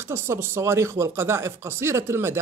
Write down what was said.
مختصة بالصواريخ والقذائف قصيرة المدى.